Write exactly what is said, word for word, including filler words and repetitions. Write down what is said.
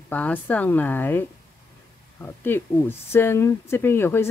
拔上来。好，第五针这边也会是。